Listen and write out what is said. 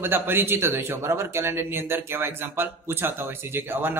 બધા પરિચિત જ હશો, બરાબર? કેલેન્ડરની અંદર કેવા એક્ઝામ્પલ પૂછાતા હોય છે, જે કે અવારનવાર.